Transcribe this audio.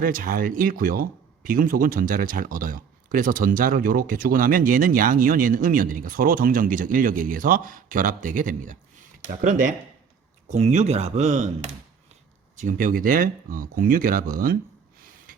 잘 잃고요. 비금속은 전자를 잘 얻어요. 그래서 전자를 요렇게 주고 나면 얘는 양이온, 얘는 음이온 되니까 서로 정전기적 인력에 의해서 결합되게 됩니다. 자, 그런데 공유결합은 지금 배우게 될 공유결합은